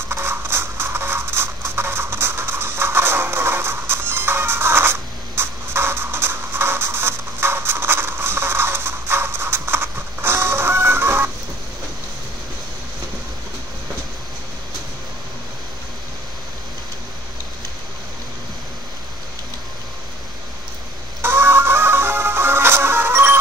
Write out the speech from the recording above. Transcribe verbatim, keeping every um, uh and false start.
(no speech)